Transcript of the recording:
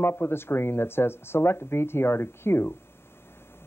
Up with a screen that says Select VTR to Queue.